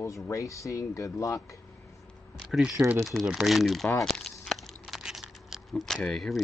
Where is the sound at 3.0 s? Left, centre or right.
Centre.